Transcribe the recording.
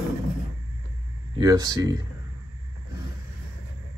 UFC.